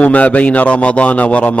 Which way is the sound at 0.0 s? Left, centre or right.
Left.